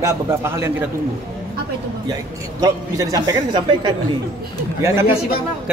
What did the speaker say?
Ada beberapa hal yang kita tunggu. Apa itu, Bang? Ya, kalau bisa disampaikan, disampaikan ini. Ya, tapi